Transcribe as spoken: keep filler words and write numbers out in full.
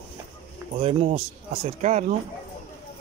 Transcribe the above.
Podemos acercarnos.